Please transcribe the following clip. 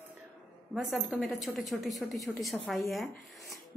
बस अब तो मेरा छोटी छोटी छोटी छोटी सफाई है।